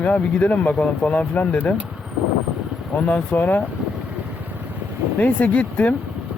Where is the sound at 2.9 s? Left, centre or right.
Left.